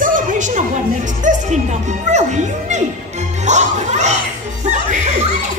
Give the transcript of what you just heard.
Celebration of what makes this kingdom really unique.